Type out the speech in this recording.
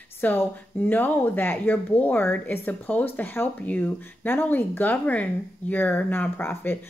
So know that your board is supposed to help you not only govern your nonprofit,